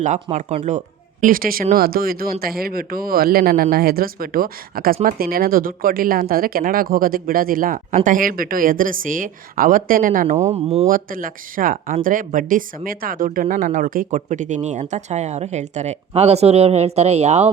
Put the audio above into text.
Lock ಮಾಡ್ಕೊಂಡ್ಲು. Police station ಅದು ಇದು ಅಂತ ಹೇಳಿಬಿಟ್ಟು ಅಲ್ಲೇ ನನ್ನನ್ನು ಹೆದರಿಸ್ಬಿಟ್ಟು, ಅಕಸ್ಮಾತ್ ನೀನೇನಾದರೂ ದುಡ್ಡು ಕೊಡಲಿಲ್ಲ ಅಂತಂದರೆ ಕೆನಡಾಗೆ ಹೋಗೋದಕ್ಕೆ ಬಿಡೋದಿಲ್ಲ ಅಂತ ಹೇಳಿಬಿಟ್ಟು ಹೆದರಿಸಿ, ಅವತ್ತೇನೆ ನಾನು 30 ಲಕ್ಷ ಅಂದರೆ ಬಡ್ಡಿ ಸಮೇತ ಆ ದುಡ್ಡನ್ನು ನಾನು ಅವಳ ಕೈಗೆ ಕೊಟ್ಬಿಟ್ಟಿದ್ದೀನಿ ಅಂತ ಛಾಯಾ ಅವರು ಹೇಳ್ತಾರೆ. ಆಗ ಸೂರ್ಯ ಅವರು ಹೇಳ್ತಾರೆ, ಯಾವ